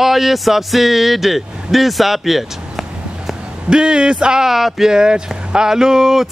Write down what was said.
Oil subsidy disappeared. Disappeared. Aluta.